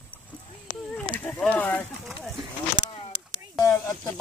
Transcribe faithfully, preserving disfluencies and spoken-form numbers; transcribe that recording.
Bye. At the